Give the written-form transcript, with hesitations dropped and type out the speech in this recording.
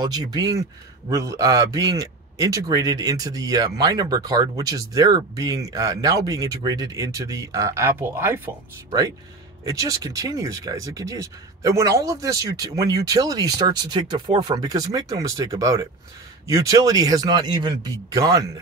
Being integrated into the MyNumber card, which is now being integrated into the Apple iPhones, right? It just continues, guys. It continues. And when all of this, when utility starts to take the forefront, because make no mistake about it, utility has not even begun.